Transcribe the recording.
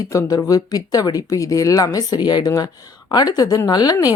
தொந்தரவு, பித்த வெடிப்பு இது எல்லாமே சரியாயிடுங்க. அடுத்தது நல்லெண்ணெய்.